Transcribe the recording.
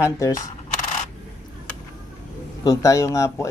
Hunters, kung tayo nga po.